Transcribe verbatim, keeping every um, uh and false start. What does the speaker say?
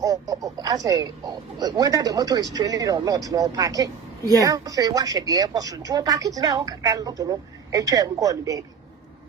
Asɛ whether the motor is trailing or not na ɔpark. Yeah. Na afei wahwɛ deɛ ɛkɔ so, nti ɔpark gyina hɔ kakra no, moto no atwa mu kɔɔ ne baabi.